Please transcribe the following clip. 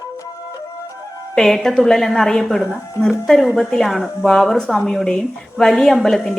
പേട്ടതുള്ളൽ എന്നറിയപ്പെടുന്ന നൃത്തരൂപത്തിലാണ് വാവർ സ്വാമിയുടെയും വലിയ അമ്പലത്തിന്റെ